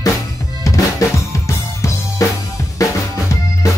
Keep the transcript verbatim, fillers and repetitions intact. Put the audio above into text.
(no speech)